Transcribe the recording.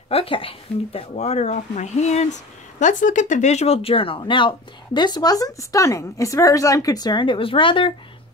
Okay, let me get that water off my hands. Let's look at the visual journal. Now, this wasn't stunning as far as I'm concerned. It was rather